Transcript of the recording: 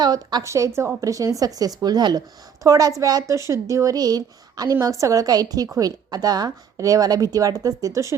आहोत, अक्षयचं operation successful झालं. थोड्याच वेळात तो शुद्धीवर येईल आणि मग सगळं काही ठीक होईल. आता रेवाला भीती वाटत असते. तो.